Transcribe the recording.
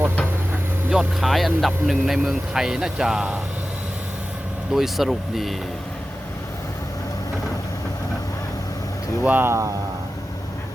ยอดขายอันดับหนึ่งในเมืองไทยน่าจะ โดยสรุปนี่ ถือว่า